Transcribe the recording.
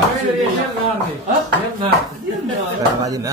كان غادي.